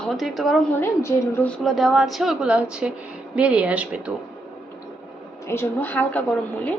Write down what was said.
অতিরিক্ত গরম হলে যে নুডলসগুলো দেওয়া আছে ওইগুলো হচ্ছে বেরিয়ে আসবে। তো এই জন্য হালকা গরম হলে।